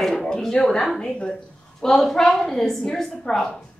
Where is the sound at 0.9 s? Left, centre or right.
Centre.